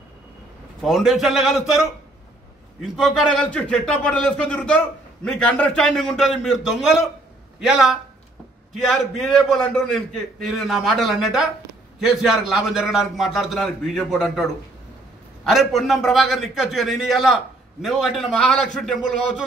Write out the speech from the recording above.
ఫౌండేషన్లో కలుస్తారు, ఇంకొకడ కలిసి చెట్టపట్టలు వేసుకొని తిరుగుతారు. మీకు అండర్స్టాండింగ్ ఉంటుంది, మీరు దొంగలు. ఎలా టీఆర్ బీజేపీ వాళ్ళు అంటారు, నేను నా మాటలు అన్నట కేసీఆర్కి లాభం జరగడానికి మాట్లాడుతున్నాను బీజేపీ వాడు అంటాడు. అరే పొన్నం ప్రభాకర్ నిక్కచ్చు, నేను ఎలా నువ్వు కట్టిన మహాలక్ష్మి టెంపుల్ కావచ్చు.